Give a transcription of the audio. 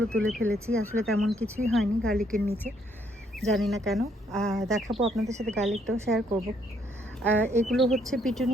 তুলে ফেলেছি, আসলে তেমন কিছুই হয়নি গার্লিকের নিচে, জানি না কেন। দেখাবো আপনাদের সাথে, গার্লিকটাও শেয়ার করব। এগুলো হচ্ছে পিটুনিয়া।